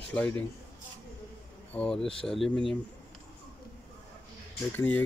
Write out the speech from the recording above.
Sliding और इस aluminium, लेकिन ये।